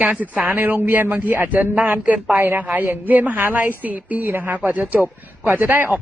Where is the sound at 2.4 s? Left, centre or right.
Right.